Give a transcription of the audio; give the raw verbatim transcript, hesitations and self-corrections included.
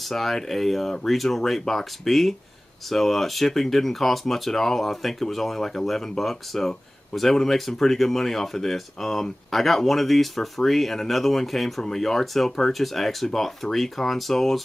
Inside a uh, regional rate box B. So uh, shipping didn't cost much at all. I think it was only like eleven bucks. So was able to make some pretty good money off of this. Um, I got one of these for free, and another one came from a yard sale purchase. I actually bought three consoles.